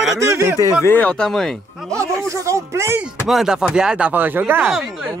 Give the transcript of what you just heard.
Tem TV, olha o tamanho. Ó, vamos jogar um play? Mano, dá pra viajar, dá pra jogar? Vamos.